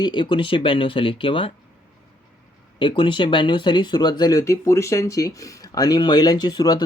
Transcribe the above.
1992 साली. केव्हा? 1992 साली सुरुवात झाली होती पुरुषांची आणि महिलांची सुरुवात.